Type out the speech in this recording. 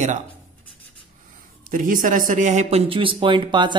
तर ही सरासरी आहे 25.5.